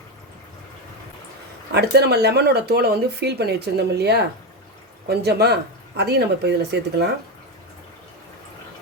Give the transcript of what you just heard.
அடுத்து நம்ம லெமனோட தோலை வந்து ஃபீல் பண்ணி வச்சுருந்தோம் இல்லையா கொஞ்சமாக, அதையும் நம்ம இப்போ இதில் சேர்த்துக்கலாம்.